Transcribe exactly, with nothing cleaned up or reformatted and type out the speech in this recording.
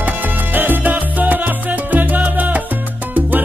Estas horas entregadas.